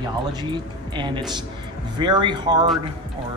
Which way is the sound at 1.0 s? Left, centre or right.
Centre.